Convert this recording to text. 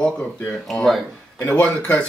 Walk up there. Right. And it wasn't because